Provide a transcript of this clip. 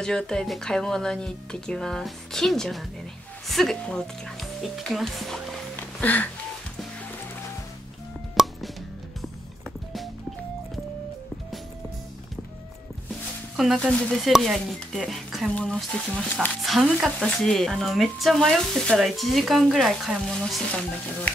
状態で買い物に行ってきます。近所なんでね、すぐ戻ってきます。行ってきます。こんな感じでセリアに行って買い物をしてきました。寒かったし、めっちゃ迷ってたら1時間ぐらい買い物してたんだけど、